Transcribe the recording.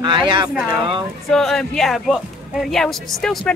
I have now. So yeah, but yeah, we're still spending.